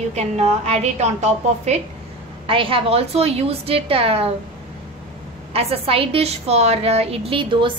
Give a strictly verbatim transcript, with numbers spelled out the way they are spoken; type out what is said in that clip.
You can uh, add it on top of it. I have also used it uh, as a side dish for uh, idli, dosa.